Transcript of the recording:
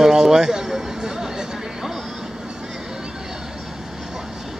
Going all the way?